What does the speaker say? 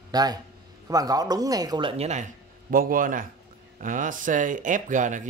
Đây, các bạn gõ đúng ngay câu lệnh như thế này, power nè, CFG nè.